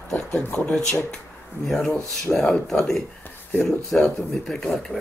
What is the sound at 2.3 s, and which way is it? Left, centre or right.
Speech, centre.